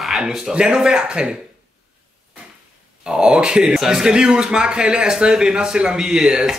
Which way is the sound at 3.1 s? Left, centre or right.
Centre.